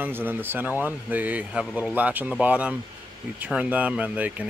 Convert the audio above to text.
And then the center one, they have a little latch on the bottom. You turn them and they can